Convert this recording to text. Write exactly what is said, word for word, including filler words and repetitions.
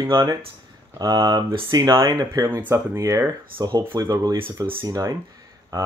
On it. Um, the C nine, apparently it's up in the air, so hopefully they'll release it for the C nine.